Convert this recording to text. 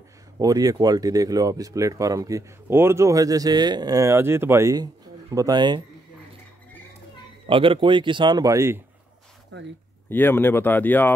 और ये क्वालिटी देख लो आप इस प्लेटफार्म की। और जो है जैसे अजीत भाई बताएं, अगर कोई किसान भाई, ये हमने बता दिया।